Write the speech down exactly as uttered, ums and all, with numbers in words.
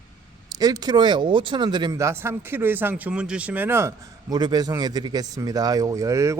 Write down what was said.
일 킬로그램에 오천 원 드립니다. 삼 킬로그램 이상 주문 주시면은 무료 배송해 드리겠습니다. 요 열.